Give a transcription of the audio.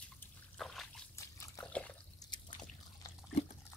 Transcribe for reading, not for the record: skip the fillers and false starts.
(no speech)